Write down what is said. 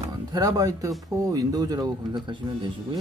Terabyte for Windows라고 검색하시면 되시고요.